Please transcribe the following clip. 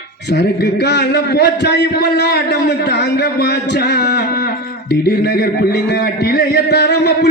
சரக்கு கால போச்சா இப்பெல்லாம் தாங்க பாச்சா. திடீர் நகர் புள்ளிங்க அட்டிலேயே தரம.